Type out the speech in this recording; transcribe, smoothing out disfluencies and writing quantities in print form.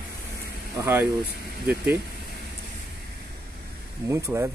A raios DT, muito leve.